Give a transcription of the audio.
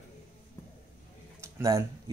And then you